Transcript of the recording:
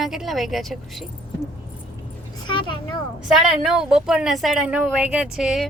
કેટલા વાગ્યા છે, ખુશી? 9:30. 9:30, બપોરના 9:30 વાગ્યા છે.